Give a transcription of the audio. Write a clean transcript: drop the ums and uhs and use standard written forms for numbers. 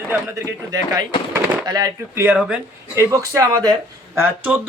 যদি আপনাদেরকে একটু দেখাই তাহলে আর একটু ক্লিয়ার হবেন। এই বক্সে আমাদের 14।